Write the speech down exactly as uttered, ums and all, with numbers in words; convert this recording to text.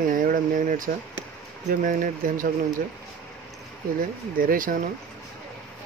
यहाँ एउटा म्याग्नेट छ, यो म्याग्नेट देख्न सक्नुहुन्छ, यसले धेरै सानो।